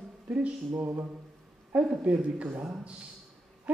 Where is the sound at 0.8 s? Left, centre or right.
Right.